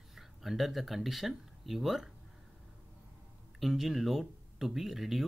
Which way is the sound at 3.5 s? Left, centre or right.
Centre.